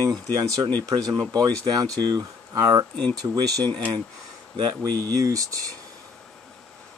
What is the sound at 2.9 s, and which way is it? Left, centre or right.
Speech, centre.